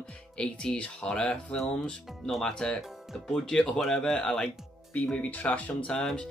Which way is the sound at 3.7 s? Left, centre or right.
Centre.